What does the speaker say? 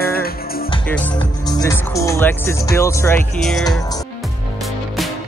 Here's this cool Lexus built right here.